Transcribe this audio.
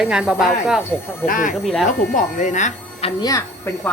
งานเบาๆก็60,000ก็มีแล้ว แล้วผมบอกเลยนะ อันเนี้ยเป็นความ